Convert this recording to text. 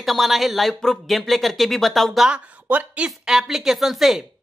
कमाना है live proof game play करके भी बताऊंगा। और इस एप्लीकेशन से।